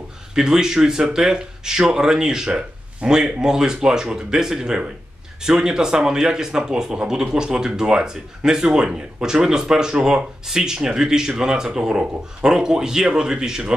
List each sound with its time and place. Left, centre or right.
0.3 s speech: centre